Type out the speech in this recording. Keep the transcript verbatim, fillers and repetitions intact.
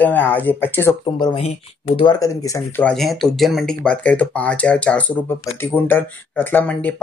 आज है पच्चीस अक्टूबर, वहीं बुधवार का दिन किसान मित्रों आज है। तो उज्जैन मंडी की बात करें तो पाँच हज़ार चार सौ रुपये प्रति क्विंटल, रतलाम मंडी।